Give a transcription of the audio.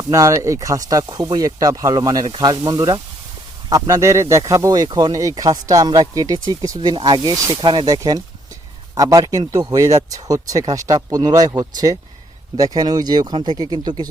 আপনার এই ঘাসটা খুবই একটা ভালো মানের ঘাস বন্ধুরা। আপনাদের দেখাবো এখন এই ঘাসটা আমরা কেটেছি কিছুদিন আগে, সেখানে দেখেন আবার কিন্তু হয়ে যাচ্ছে, হচ্ছে ঘাসটা পুনরায় হচ্ছে। দেখেন ওই যে ওখান থেকে কিন্তু কিছু।